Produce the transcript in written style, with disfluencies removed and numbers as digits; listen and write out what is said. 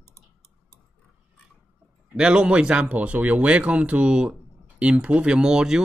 There are a lot more examples, so you're welcome to improve your module.